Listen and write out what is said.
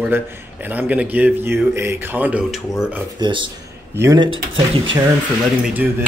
Florida, and I'm going to give you a condo tour of this unit. Thank you, Karen, for letting me do this.